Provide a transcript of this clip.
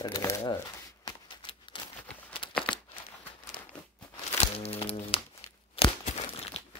Er det her?